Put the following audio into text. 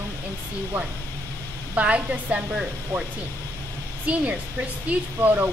In C1 by December 14th. Seniors, Prestige Photo.